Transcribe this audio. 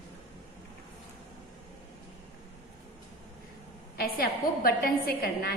ऐसे आपको बटन से करना